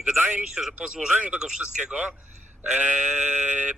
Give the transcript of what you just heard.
Wydaje mi się, że po złożeniu tego wszystkiego.